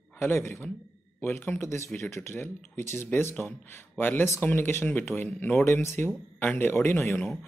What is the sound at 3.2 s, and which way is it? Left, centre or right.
Speech, left.